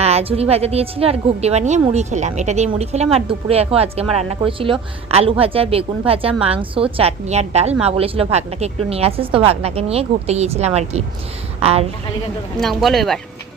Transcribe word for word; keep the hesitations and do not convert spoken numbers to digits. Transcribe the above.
ঝুরি ভাজা দিয়েছিল আর ঘুগনি বানিয়ে মুড়ি খেলাম, এটা দিয়ে মুড়ি খেলাম। আর দুপুরে এখন আজকে আমার রান্না করেছিল আলু ভাজা, বেগুন ভাজা, মাংস, চাটনি আর ডাল। মা বলেছিল ভাগনাকে একটু নিয়ে আসিস, তো ভাগনাকে নিয়ে ঘুরতে গিয়েছিলাম আর কি। আর না বলো এবার।